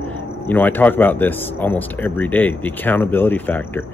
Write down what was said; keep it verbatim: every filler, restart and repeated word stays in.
You know, I talk about this almost every day, the accountability factor.